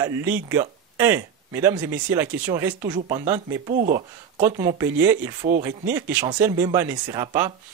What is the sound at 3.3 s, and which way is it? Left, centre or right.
Speech, centre.